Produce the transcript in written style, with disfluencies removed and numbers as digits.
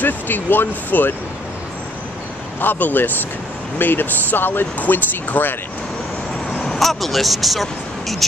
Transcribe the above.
51-foot obelisk made of solid Quincy granite. Obelisks are